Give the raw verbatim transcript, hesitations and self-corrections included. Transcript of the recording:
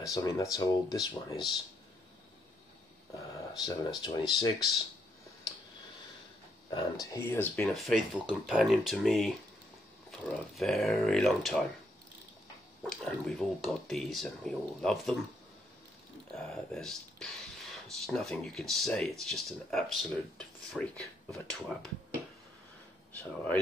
S. I mean, that's how old this one is. Uh, seven S twenty-six. And he has been a faithful companion to me for a very long time. And we've all got these and we all love them. Uh, there's, there's nothing you can say. It's just an absolute freak of a twab. So I